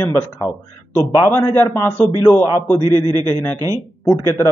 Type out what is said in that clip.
बस खाओ। तो 52,500 बिलो आपको धीरे धीरे कहीं ना कहीं पुट के तरफ।